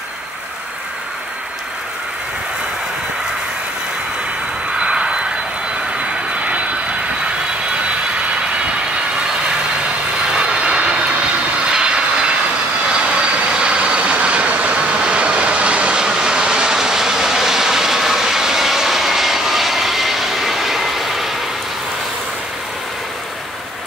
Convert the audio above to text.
(no speech)